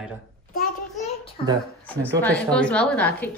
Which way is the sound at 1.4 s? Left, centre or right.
Left.